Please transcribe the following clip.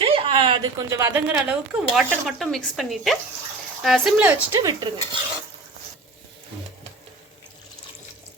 அது கொஞ்சம் வதங்குற அளவுக்கு வாட்டர் மட்டும் மிக்ஸ் பண்ணிவிட்டு சிம்மில் வச்சுட்டு விட்டுருங்க.